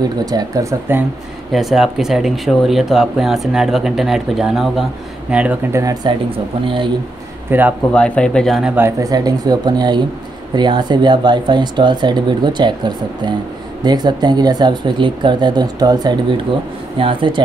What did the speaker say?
को चेक कर सकते हैं। जैसे आपकी सेटिंग शो हो रही है तो आपको यहाँ से नेटवर्क इंटरनेट पे जाना होगा, network internet settings open हो जाएगी। फिर आपको वाईफाई पे जाना है, वाईफाई सेटिंग्स भी ओपन हो जाएगी। फिर यहाँ से भी आप wifi install certificate को चेक कर सकते हैं। देख सकते हैं कि जैसे आप इस पर क्लिक करते हैं तो इंस्टॉल सर्टिफिकेट को यहाँ से चेक।